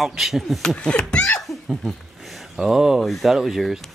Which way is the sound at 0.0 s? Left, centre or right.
Centre.